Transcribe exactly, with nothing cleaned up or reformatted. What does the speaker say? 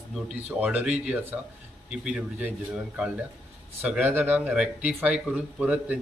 Notice ऑर्डरूय जी आसा ती P डब्ल्यूडीच्या इंजिनियरान काडल्या. सगळ्या जाणांक रेक्टिफाय करून परत.